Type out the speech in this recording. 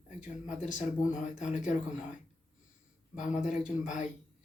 একজন মাদ্রাসার বোন হয় তাহলে কীরকম হয়, বা আমাদের একজন ভাই।